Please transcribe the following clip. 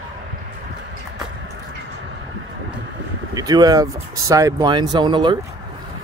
You do have side blind zone alert.